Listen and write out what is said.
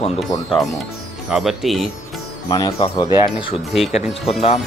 పొందుకుంటాము. కాబట్టి మన యొక్క హృదయాన్ని శుద్ధీకరించుకుందాం.